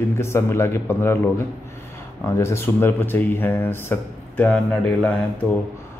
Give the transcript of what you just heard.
जिनके सब मिला के 15 लोग हैं। जैसे सुंदर पिचाई हैं, सत्या नडेला हैं, तो।